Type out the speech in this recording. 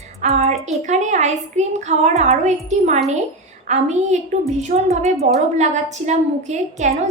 আর এখানে আইসক্রিম খাওয়ার আরও একটি মানে, আমি একটু ভীষণভাবে বরফ লাগাচ্ছিলাম মুখে, কেন?